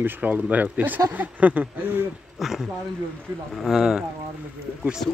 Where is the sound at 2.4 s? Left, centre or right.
Centre.